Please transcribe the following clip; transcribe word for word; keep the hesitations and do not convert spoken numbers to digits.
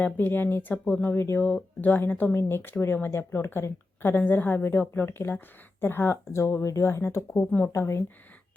बिर्याणीचा पूर्ण व्हिडिओ जो आहे ना, तो मी नेक्स्ट व्हिडिओमध्ये अपलोड करेन, कारण जर हा व्हिडिओ अपलोड केला तर हा जो व्हिडिओ आहे ना, तो खूप मोठा होईल.